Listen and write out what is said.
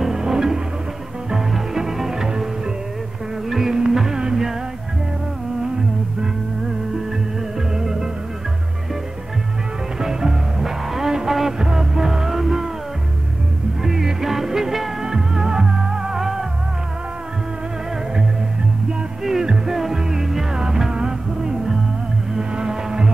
Και τα λιμάνια χαίρονται. Με πόσο πόνο στην καρδιά, γιατί στέλνει μια μακριά.